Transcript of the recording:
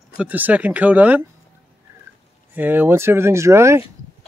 Put the second coat on, and once everything's dry,